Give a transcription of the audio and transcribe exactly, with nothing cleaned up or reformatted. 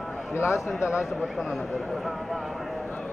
ఈ లాస్ట్ నుంచి ఆ లాస్ట్ పట్టుకున్నాను.